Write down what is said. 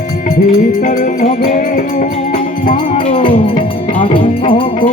ભીતર નો ગેરું મારો આત્મો.